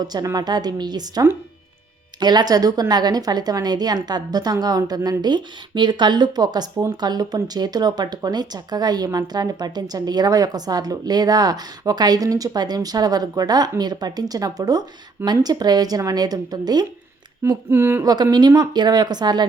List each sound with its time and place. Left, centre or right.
0.0 s a woman's voice: right
2.2 s a woman's voice: right
17.7 s speech: right
18.0 s a woman's voice: right